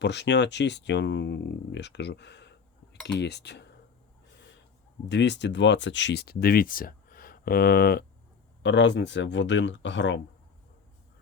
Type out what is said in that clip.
Поршня чисті, он, я ж кажу, які є. 226. Дивіться. Разниця в 1 грам.